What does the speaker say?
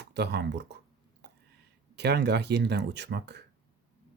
Da Hamburg. Kernighan yeniden uçmak.